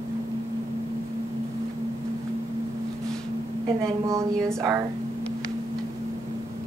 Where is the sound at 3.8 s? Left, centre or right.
Centre.